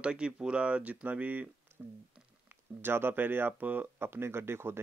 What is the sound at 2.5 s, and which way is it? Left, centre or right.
Speech, right.